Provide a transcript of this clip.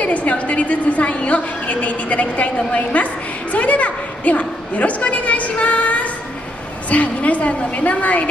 ですね、お一人ずつサインを入れていっていただきたいと思います。それではよろしくお願いします。さあ、皆さんの目の前で。